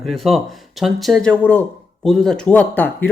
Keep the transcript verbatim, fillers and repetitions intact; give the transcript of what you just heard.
그래서 전체적으로 모두 다 좋았다.